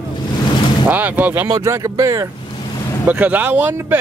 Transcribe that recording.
All right, folks, I'm gonna drink a beer because I won the bet.